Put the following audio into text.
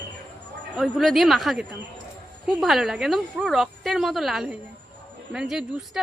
ওইগুলো দিয়ে মাখা খেতাম, খুব ভালো লাগে, একদম পুরো রক্তের মতো লাল হয়ে যায়, মানে যে জুসটা।